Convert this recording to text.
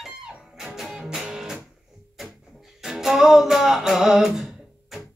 Oh, love.